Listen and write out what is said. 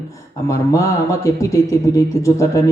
আমার মা আমাকে পিটাইতে পিটাইতে জুতাটা।